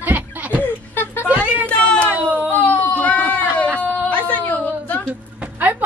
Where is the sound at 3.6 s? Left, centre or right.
Right.